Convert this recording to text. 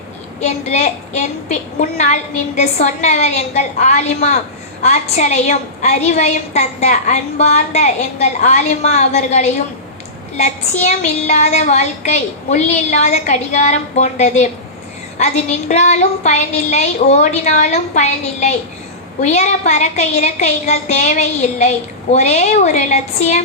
என்று என் முன்னால் நின்று சொன்னவர் எங்கள் ஆலிமா. ஆற்றலையும் அறிவையும் தந்த அன்பார்ந்த எங்கள் ஆலிமா அவர்களையும், லட்சியம் இல்லாத வாழ்க்கை முள் இல்லாத கடிகாரம் போன்றது. அது நின்றாலும் பயனில்லை, ஓடினாலும் பயனில்லை. உயர பறக்க இறக்கைகள் தேவையில்லை. ஒரே ஒரு லட்சியம்.